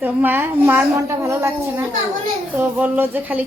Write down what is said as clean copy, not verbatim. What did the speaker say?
তো মার মনটা ভালো লাগছে না, তো বললো যে খালি।